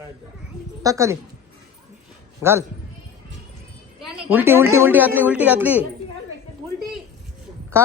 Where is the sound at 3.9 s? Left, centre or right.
Centre.